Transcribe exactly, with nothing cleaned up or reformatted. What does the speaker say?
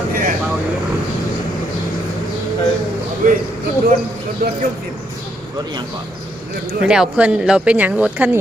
เฮ้ยรถด่วนรถด่วนยกสิบ รถอีหยังก่อน แล้วเพิ่นเราเป็นหยังรถคันนี้